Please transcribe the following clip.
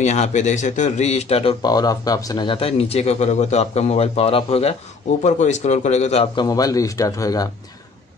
यहाँ पे देख सकते हो रीस्टार्ट और पावर ऑफ का ऑप्शन आ जाता है। नीचे को करोगे तो आपका mobile power of होगा, ऊपर को स्क्रॉल करोगे तो आपका मोबाइल रीस्टार्ट होगा।